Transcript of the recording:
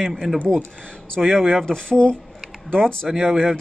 In the board. So here we have the 4 dots, and here we have